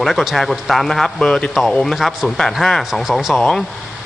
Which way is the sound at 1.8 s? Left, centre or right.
Centre.